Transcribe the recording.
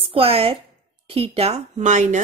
Square theta minus.